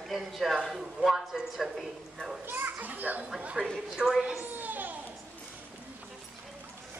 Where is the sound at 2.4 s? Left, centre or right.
Right.